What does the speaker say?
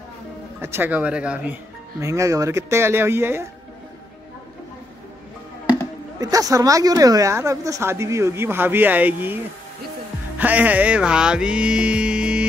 अच्छा कवर है, काफी महंगा कवर है। कितने का लिया भैया ये? इतना शर्मा क्यों रहे हो यार, अभी तो शादी भी होगी, भाभी आएगी। हाय हाय भाभी।